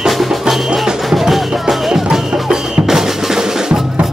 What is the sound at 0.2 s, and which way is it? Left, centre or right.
Music, centre.